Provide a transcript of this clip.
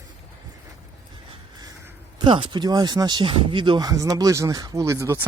Так, сподіваюся, наші відео з наближених вулиць до центру.